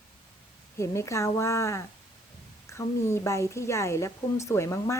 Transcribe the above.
เห็นไหมคะว่า เขามีใบที่ใหญ่และพุ่มสวยมากๆ